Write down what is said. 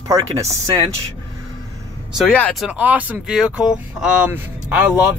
Parking a cinch. So yeah, it's an awesome vehicle. I love